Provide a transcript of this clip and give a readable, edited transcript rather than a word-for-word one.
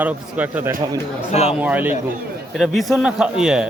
আরো কিছু একটা দেখাবেন। আসসালামু আলাইকুম। এটা বিছন না ইয়ে?